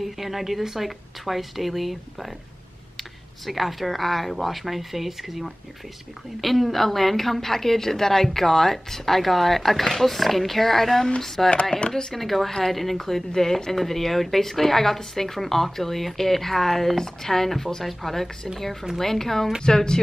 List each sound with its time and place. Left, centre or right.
0.0 s a woman's voice: centre
13.3 s a woman's voice: centre
19.6 s speech: left